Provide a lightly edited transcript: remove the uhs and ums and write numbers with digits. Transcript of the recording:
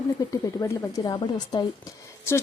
పెట్టే పెట్టుబడులు మంచి రాబడి వస్తాయి.